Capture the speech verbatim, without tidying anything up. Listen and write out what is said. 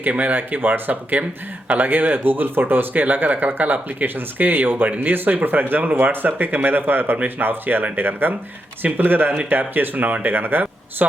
కెమెరాకి, వాట్సాప్కి, అలాగే గూగుల్ ఫొటోస్కి, ఇలాగ రకరకాల అప్లికేషన్స్కి ఇవ్వబడింది. సో ఇప్పుడు ఫర్ ఎగ్జాంపుల్ వాట్సాప్కి camera permission of చేయాలంటే కనుక సింపుల్గా దాన్ని ట్యాప్ చేస్తున్నామంటే కనుక సో.